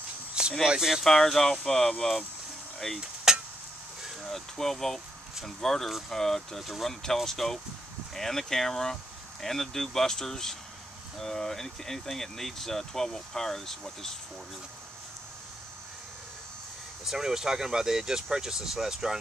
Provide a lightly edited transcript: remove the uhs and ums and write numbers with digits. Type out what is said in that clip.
And it fires off of a 12-volt converter to run the telescope and the camera and the Dewbusters. Anything that needs 12-volt power, this is what this is for here. And somebody was talking about they had just purchased the Celestron.